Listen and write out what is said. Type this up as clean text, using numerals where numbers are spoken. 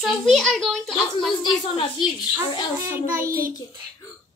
So we are going to ask one Don't lose these on a beach or else someone will take it.